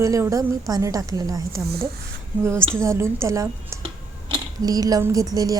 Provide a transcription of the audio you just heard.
एवढं मी पाणी टाकलेलं आहे त्यामध्ये. व्यवस्थित घालून त्याला लीड लावून घेतलेली.